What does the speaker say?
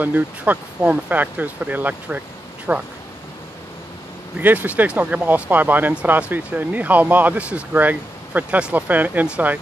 The new truck form factors for the electric truck. Wie geht's, verstehst noch im Ausfahrbahn in Ni hao ma, this is Greg for Tesla Fan Insight.